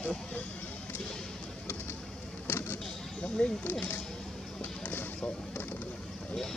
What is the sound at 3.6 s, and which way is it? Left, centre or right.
Speech, left.